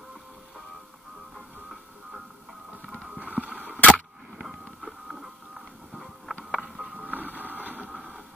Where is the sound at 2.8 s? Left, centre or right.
Centre.